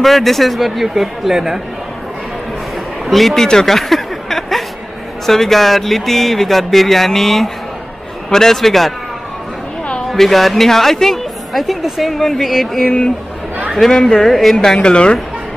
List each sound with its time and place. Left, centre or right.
0.0 s a woman's voice: centre
3.1 s a woman's voice: centre
3.4 s a sound: centre
5.2 s a woman's voice: centre
10.0 s a woman's voice: centre
12.8 s speech: left
13.7 s speech: centre